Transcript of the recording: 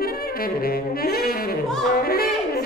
4, 3.